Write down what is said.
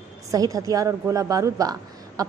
सहित हथियार और गोला बारूद बा।